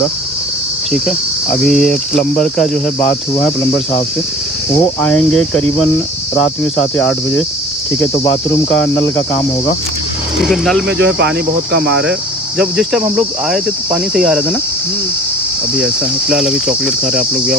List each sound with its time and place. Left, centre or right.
0.9 s cricket: centre
10.5 s cricket: centre
10.9 s cricket: right
12.1 s cricket: centre
15.7 s cricket: centre